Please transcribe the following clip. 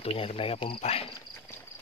ตัวใหญ่ส่ำใดครับผม ไป